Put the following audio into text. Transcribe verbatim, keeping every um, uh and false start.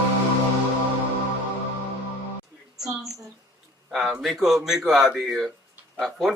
Sir. ఆ, మీకు మీకు అది ఆ, ఫోన్.